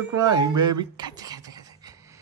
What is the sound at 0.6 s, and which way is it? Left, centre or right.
Speech, centre.